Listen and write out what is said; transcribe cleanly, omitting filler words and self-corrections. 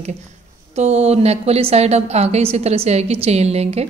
तो नेक वाली साइड अब आगे इसी तरह से आएगी, चेन लेंगे।